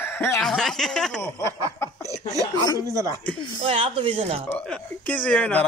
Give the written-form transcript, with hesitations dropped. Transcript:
ওই হাত ভিজে না। কিছুই হয় না।